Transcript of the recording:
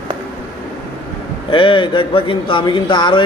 এই দেখবা কিন্তু আমি কিন্তু আরো।